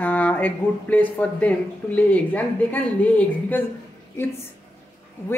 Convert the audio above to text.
a good place for them to lay eggs, and they can lay eggs because it's